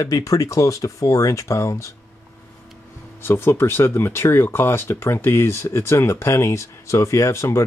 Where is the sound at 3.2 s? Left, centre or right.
Left.